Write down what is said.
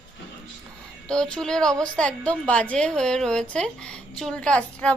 তো চুলের অবস্থা একদম বাজে হয়ে রয়েছে, চুলটা আস্ত্রা।